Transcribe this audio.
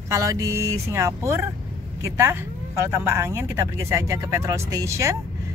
Kalau di Singapura, kita kalau tambah angin kita pergi saja ke petrol station.